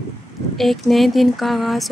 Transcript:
एक नए दिन का आगाज़।